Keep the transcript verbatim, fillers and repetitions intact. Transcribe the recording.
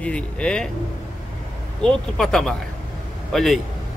É outro patamar. Olha aí.